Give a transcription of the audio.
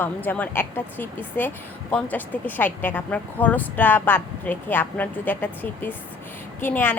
যেমন একটা থ্রি পিসে 50 থেকে 60 টাকা, আপনার খরচটা বাদ রেখে আপনার যদি একটা থ্রি পিস কিনে আনে।